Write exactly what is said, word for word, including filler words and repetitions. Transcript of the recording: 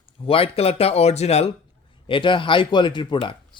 White কালারটা original, এটা high কোয়ালিটির প্রোডাক্ট।